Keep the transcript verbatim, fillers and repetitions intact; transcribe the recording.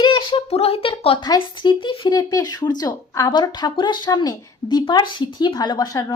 এসে পুরোহিতের কথায় স্মৃতি ফিরে পেয়ে সূর্য আবারও ঠাকুরের সামনে দীপার সিথি ভালোবাসার।